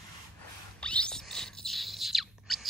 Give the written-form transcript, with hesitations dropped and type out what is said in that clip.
(no speech)